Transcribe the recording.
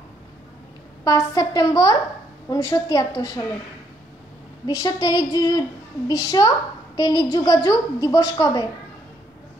5 September 1973 সালে। বিশ্ব টেলিযোগাযোগ দিবস কবে?